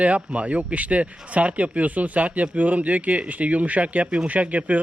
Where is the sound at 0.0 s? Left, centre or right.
Right.